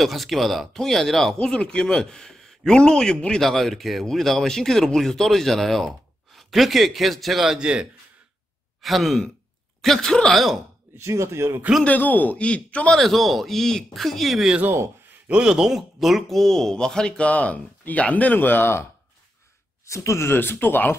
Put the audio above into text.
가습기마다 통이 아니라 호스를 끼우면 요로 이제 물이 나가요. 이렇게 물이 나가면 싱크대로 물이 계속 떨어지잖아요. 그렇게 계속 제가 이제 한 그냥 틀어놔요. 지금 같은 여름. 그런데도 이 쪼만해서 이 크기에 비해서 여기가 너무 넓고 막 하니까 이게 안 되는 거야. 습도 조절, 습도가 안.